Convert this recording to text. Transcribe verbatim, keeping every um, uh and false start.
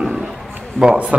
បក